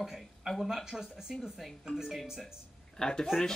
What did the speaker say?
Okay, I will not trust a single thing that this game says. I have to finish.